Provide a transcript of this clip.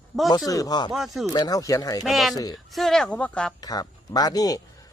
บ่ซื้อพร้อม บ่ซื้อ แม่นเฮาเขียนให้ก็ แม่น บ่ซื้อ ซื้อแล้วก็บ่กลับ ครับ บาดนี้